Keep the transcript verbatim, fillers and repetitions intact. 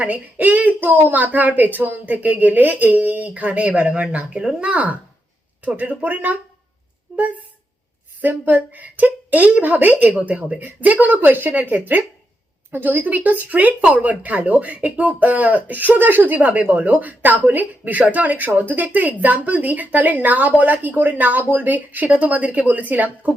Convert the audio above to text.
এই তো মাথার পেছন থেকে গেলে এইখানে এবার আমার নাক এলো না, ঠোঁটের উপরে না, বাস সিম্পল। ঠিক এইভাবে এগোতে হবে যে কোনো কোয়েশ্চেনের ক্ষেত্রে। যদি তুমি একটু স্ট্রেট ফরওয়ার্ড খেলো, একটু সোজাসুজি ভাবে বলো, তাহলে বিষয়টা অনেক সহজ। যদি একটা এক্সাম্পল দিই, তাহলে না বলা কি করে না বলবে সেটা তোমাদেরকে বলেছিলাম খুব।